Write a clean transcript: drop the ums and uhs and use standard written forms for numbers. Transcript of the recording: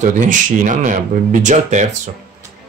Tenshinhan, già il terzo.